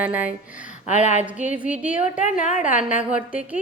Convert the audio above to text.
জানাই। আর আজকের ভিডিওটা না রান্নাঘর থেকেই।